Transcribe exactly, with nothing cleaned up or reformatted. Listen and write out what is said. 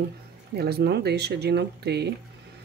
Elas não deixam de não ter.